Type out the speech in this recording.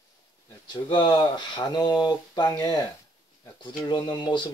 저가 한옥방에 구들 놓는 모습.